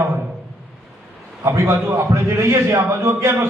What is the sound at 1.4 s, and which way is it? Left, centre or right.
A man's voice, right.